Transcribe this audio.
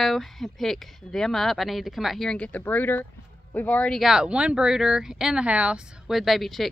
Go and pick them up. I needed to come out here and get the brooder. We've already got one brooder in the house with baby chicks.